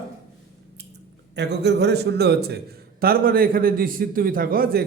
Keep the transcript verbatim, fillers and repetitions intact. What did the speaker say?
এককের ঘরে শূন্য হচ্ছে। তার মানে এখানে নিশ্চিত তুমি থাকো যে।